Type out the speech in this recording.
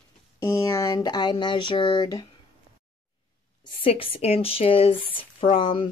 And I measured 6 inches from